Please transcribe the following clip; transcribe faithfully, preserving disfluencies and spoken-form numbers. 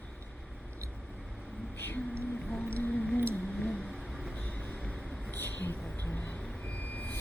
Cable tonight.